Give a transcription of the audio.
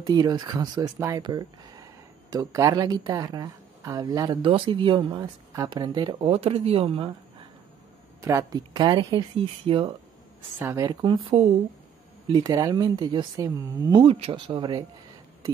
Tiros con su sniper, tocar la guitarra, hablar dos idiomas, aprender otro idioma, practicar ejercicio, saber kung fu. Literalmente yo sé mucho sobre.